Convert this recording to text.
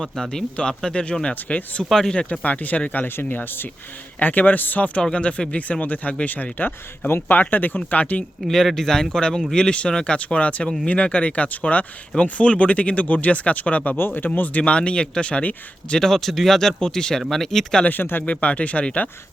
নাদিম। তো আপনাদের জন্য আজকে সুপার হিট একটা পার্টি শাড়ির কালেকশন নিয়ে আসছি। একেবারে সফট অর্গানজা ফেব্রিক্সের মধ্যে থাকবে এই শাড়িটা এবং পার্টটা দেখুন, কাটিং লেয়ারের ডিজাইন করা এবং রিয়েল স্টোনের কাজ করা আছে এবং মিনাকারি কাজ করা এবং ফুল বডিতে কিন্তু গর্জিয়াস কাজ করা পাবো। এটা মোস্ট ডিমান্ডিং একটা শাড়ি, যেটা হচ্ছে 2025-এর মানে ঈদ কালেকশন থাকবে পার্টি শাড়িটা।